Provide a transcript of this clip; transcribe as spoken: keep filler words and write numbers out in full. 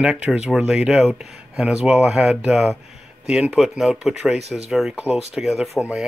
Connectors were laid out, and as well I had uh, the input and output traces very close together for my